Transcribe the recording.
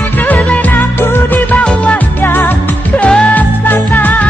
Terlena ku dibawanya ke sana.